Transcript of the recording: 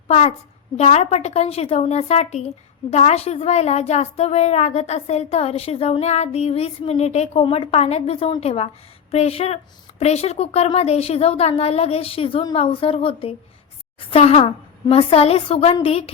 5. डाळ पटकन शिजवण्यासाठी. डाळ शिजवायला जास्त वेळ लागत असेल तर शिजवण्याआधी 20 मिनिटे कोमट पाण्यात भिजवून ठेवा. प्रेशर कुकरमध्ये शिजवताना लगेच शिजून मऊसर होते. 6. मसाले सुगंधी.